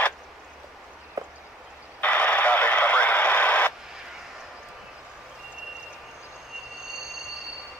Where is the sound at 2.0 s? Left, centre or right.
Left.